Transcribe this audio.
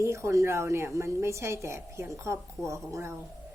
นี่คนเราเนี่ยมันไม่ใช่แต่เพียงครอบครัวของเรา